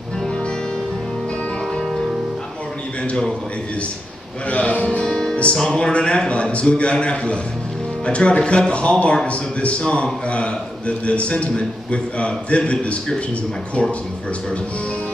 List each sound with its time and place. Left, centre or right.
4.5 s speech: left
5.0 s music: centre
5.8 s a man's voice: left